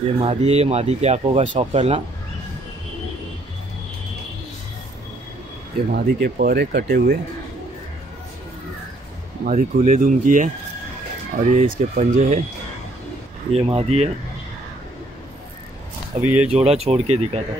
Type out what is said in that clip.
ये मादी है, ये मादी की आंखों का शौक करना। ये मादी के पर है कटे हुए, मादी खुले दुम की है और ये इसके पंजे है। ये मादी है। अभी ये जोड़ा छोड़ के दिखाता हूँ।